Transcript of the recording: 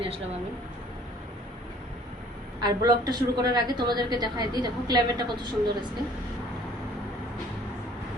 আসলাম আমি। আর ব্লগটা শুরু করার আগে তোমাদেরকে দেখাই দিই, দেখো ক্লাইমেটটা কত সুন্দর আজকে।